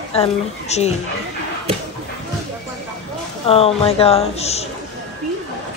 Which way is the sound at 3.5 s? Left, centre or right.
Centre.